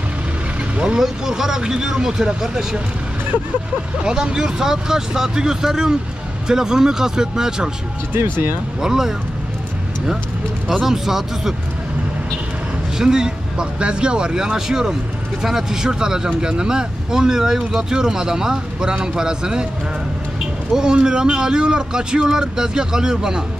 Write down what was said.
Vallahi korkarak gidiyorum otele kardeş ya. Adam diyor saat kaç? Saati gösteriyorum. Telefonumu gasp etmeye çalışıyor. Ciddi misin ya? Vallahi ya. Ya adam saati sor. Şimdi bak tezgah var, yanaşıyorum. Bir tane tişört alacağım kendime. 10 lirayı uzatıyorum adama, buranın parasını. O 10 liramı alıyorlar, kaçıyorlar, tezgah kalıyor bana.